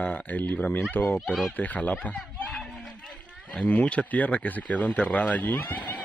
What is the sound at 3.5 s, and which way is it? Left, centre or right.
Speech, centre.